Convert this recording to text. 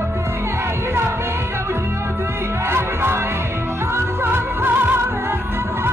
Yeah, you know me. W-G-O-D. Everybody.